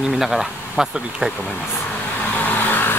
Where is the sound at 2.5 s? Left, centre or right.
Left.